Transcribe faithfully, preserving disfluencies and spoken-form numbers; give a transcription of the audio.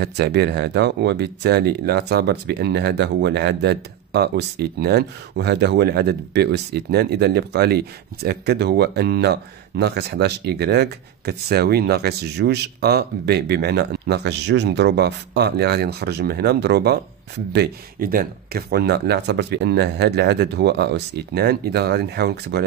التعبير هذا، وبالتالي لا اعتبرت بأن هذا هو العدد A أس اثنان وهذا هو العدد B أس اثنان. إذا اللي بقى لي نتأكد هو أن ناقص حداش y كتساوي ناقص جوج A B، بمعنى ناقص جوج مضروبة في A اللي غادي نخرج من هنا مضروبة في B. إذا كيف قلنا لا اعتبرت بأن هذا العدد هو A أس اثنان، إذا غادي نحاول نكتبه على.